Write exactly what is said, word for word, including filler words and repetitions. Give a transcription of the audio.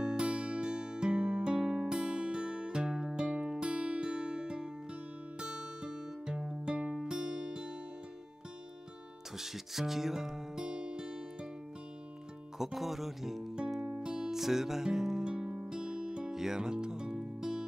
年月は心につばめ大和。